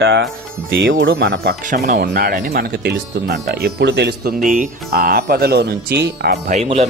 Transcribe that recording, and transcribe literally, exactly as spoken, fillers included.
దేవుడు మన పక్షమున ఉన్నాడని మనకు తెలుస్తుందంట. ఎప్పుడు తెలుస్తుంది? ఆ ఆపదలో నుంచి, ఆ భయముల.